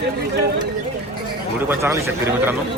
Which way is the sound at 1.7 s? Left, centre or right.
Centre.